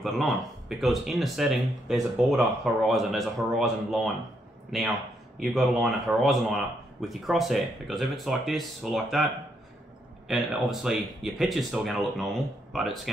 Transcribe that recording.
Got a line, because in the setting there's a border horizon, there's a horizon line. Now you've got to line a horizon line up with your crosshair, because if it's like this or like that, and obviously your picture's still going to look normal, but it's